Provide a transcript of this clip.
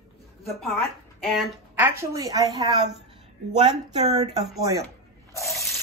The pot, and actually I have 1/3 of oil.